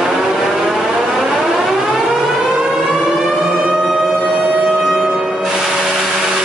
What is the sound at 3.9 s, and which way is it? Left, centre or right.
Music, centre.